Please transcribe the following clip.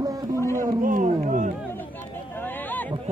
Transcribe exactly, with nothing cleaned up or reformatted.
Delivery.